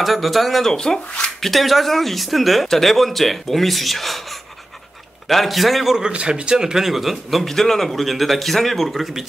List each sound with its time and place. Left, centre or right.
0.0 s a man's voice: centre
0.7 s speech: centre
1.4 s a man's voice: centre
6.1 s a man's voice: right; by 9.2 s centre